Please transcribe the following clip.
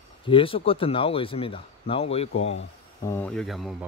계속 꽃은 나오고 있습니다. 나오고 있고, 여기 한번.